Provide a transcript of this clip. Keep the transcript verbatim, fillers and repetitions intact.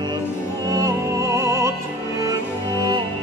Notte.